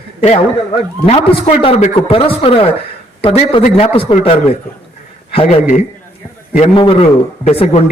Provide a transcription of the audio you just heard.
ಏ ಹೌದಲ್ವಾ, ಜ್ಞಾಪಿಸ್ಕೊಳ್ತಾ ಇರ್ಬೇಕು, ಪರಸ್ಪರ ಪದೇ ಪದೇ ಜ್ಞಾಪಿಸ್ಕೊಳ್ತಾ ಇರ್ಬೇಕು. ಹಾಗಾಗಿ ಎಮ್ಮವರು ಬೆಸಗೊಂಡ.